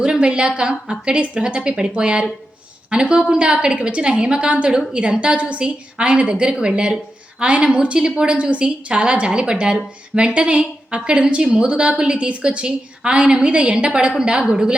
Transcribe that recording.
దూరం వెళ్ళాక అక్కడే స్పృహ తప్పి పడిపోయారు. అనుకోకుండా అక్కడికి వచ్చిన హేమకాంతుడు ఇదంతా చూసి ఆయన దగ్గరకు వెళ్లారు. ఆయన మూర్ఛిల్లిపోవడం చూసి చాలా జాలిపడ్డారు. వెంటనే అక్కడి నుంచి మోదుగాకుల్ని తీసుకొచ్చి ఆయన మీద ఎండ పడకుండా గొడుగులా.